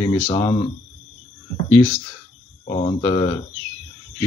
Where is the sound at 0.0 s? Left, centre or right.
Centre.